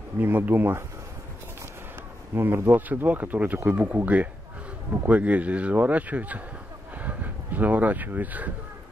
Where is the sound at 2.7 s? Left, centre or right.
Right.